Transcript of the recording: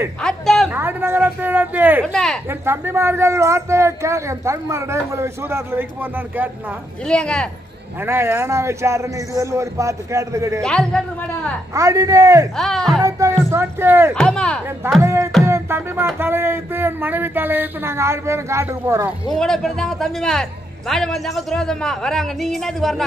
அட்டம் நாடு நகரத்தை இழந்தேன். என் தம்பிமார்கள் வார்த்தையை என் தம்பிமாரிடம் உங்களை சூதாட்டத்தில் வைக்க போறான்னு கேட்டனா? இல்லையாங்க. ஆனா ஏனா வச்சாருன்னு இதுவரையிலும் ஒரு பார்த்து கேட்டது கிடையாது. யாரும் கேட்டுக்க மாட்டாங்க. ஆடினேன், அனைத்தையும் தோற்றேன். ஆமா. என் தலையெழுத்து, என் தம்பிமார் தலையெழுத்து, என் மனைவி தலையெழுத்து, நாங்க 6 பேரும் காட்டுக்கு போறோம். உங்க கூட பிறந்தாங்க தம்பிமார், வாழ வந்தாங்க துரோதமா வராங்க. நீங்க என்னத்துக்கு வரணும்?